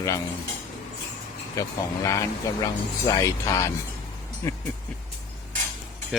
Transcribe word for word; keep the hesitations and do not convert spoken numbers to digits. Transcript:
ลัง เจ้าของร้านกำลังใส่ถ่าน